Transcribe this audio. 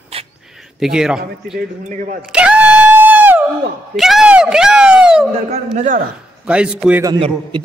देखिए रहा। ढूंढने के बाद अंदर का नजारा गाइस, कुएं के अंदर।